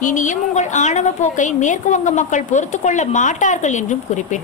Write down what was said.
இனியும் உங்கள் ஆணவ போக்கை மேற்கு வங்க மக்கள் பொறுத்துக் கொள்ள மாட்டார்கள் என்றும் குறிப்பிட்டார்.